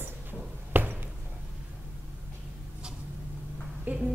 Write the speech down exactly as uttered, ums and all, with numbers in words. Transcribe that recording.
It.